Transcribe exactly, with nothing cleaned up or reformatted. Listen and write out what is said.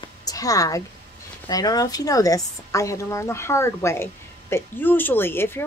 Tag. And I don't know if you know this, I had to learn the hard way, but usually if you're